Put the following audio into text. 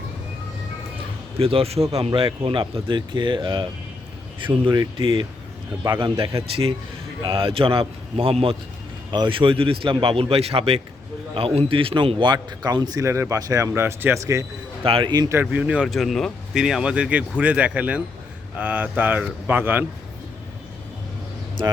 প্রিয় দর্শক, আমরা এখন আপনাদেরকে সুন্দর একটি বাগান দেখাচ্ছি। জনাব মোহাম্মদ শহীদুল ইসলাম বাবুল ভাই, সাবেক 29 নং ওয়ার্ড কাউন্সিলরের বাসায় আমরা আসছি আজকে তার ইন্টারভিউ নেওয়ার জন্য। তিনি আমাদেরকে ঘুরে দেখালেন তার বাগান।